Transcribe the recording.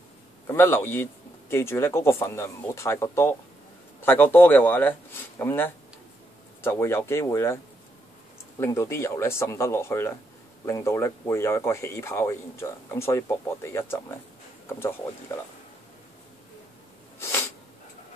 咁一留意，記住咧，嗰個份量唔好太過多，太過多嘅話咧，咁咧就會有機會咧，令到啲油咧滲得落去咧，令到咧會有一個起泡嘅現象。咁所以薄薄地一浸咧，咁就可以噶啦。